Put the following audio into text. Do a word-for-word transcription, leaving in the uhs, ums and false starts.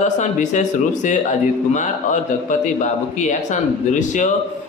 प्रदर्शन विशेष रूप से अजीत कुमार और जगपति बाबू की एक्शन दृश्यों।